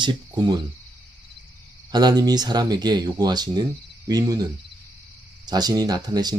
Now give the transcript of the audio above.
19문. 하나님이 사람에게 요구하시는 의무는 자신이 나타내신